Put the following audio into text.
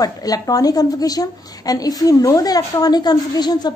Electronic configuration, and if we know the electronic configuration,